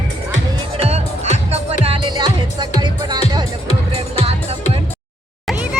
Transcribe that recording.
आणि इकडं अक्का पण आलेले आहेत, सकाळी पण आल्या होत्या प्रोग्रामला, आता पण.